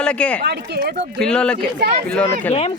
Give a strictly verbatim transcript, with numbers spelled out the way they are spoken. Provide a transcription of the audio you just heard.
పిల్లలకే, పిల్లలకే, పిల్లలకే. గేమ్.